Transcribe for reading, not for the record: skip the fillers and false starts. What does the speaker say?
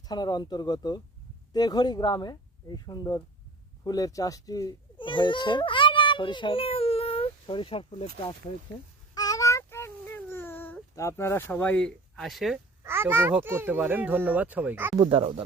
থানার অন্তর্গত তেঘরি গ্রামে এই সুন্দর ফুলের চাষটি হয়েছে, সরিষার ফুলের চাষ হয়েছে। তা আপনারা সবাই আসে উপভোগ করতে পারেন। ধন্যবাদ সবাইকে। দাঁড়াও।